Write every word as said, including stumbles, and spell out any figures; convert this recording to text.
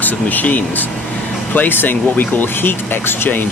Of machines, placing what we call heat exchange.